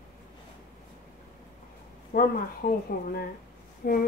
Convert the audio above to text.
Where my horn at?